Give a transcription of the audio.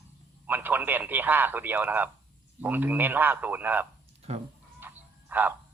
มันชนเด่นที่5ตัวเดียวนะครับ ผมถึงเน้น50นะครับ ครับ ครับ